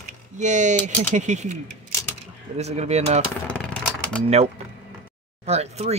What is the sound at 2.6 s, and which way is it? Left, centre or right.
Speech, right.